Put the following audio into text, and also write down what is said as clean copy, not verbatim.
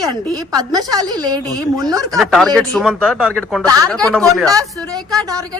అండి, Padmashali lady, Munnuru అంటే target Sumantha, target Konda Surekha, target Konda Murali. Konda Surekha, target.